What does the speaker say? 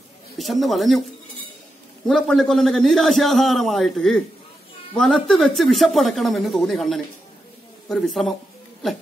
വിശന്ന് വലഞ്ഞു. മൂലപ്പള്ളിക്കൊല്ലന്റെ കന്നീരാശി ആധാരമായിട്ട് വലത്ത് വെച്ച് വിശപ്പടക്കണമെന്ന് തോന്നി കണ്ണന്. ഒരു വിശ്രമം അല്ലെ?